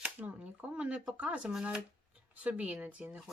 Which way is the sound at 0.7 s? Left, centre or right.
Centre.